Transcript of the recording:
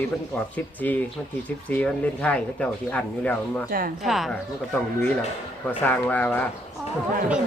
มันออก14วันที่14วันเล่นไทยเขาเจ้าที่อั้นอยู่แล้วมันมา จ้ะ ค่ะ มันก็ต้องลุยแล้วพอสร้างว่า อ๋อเป็น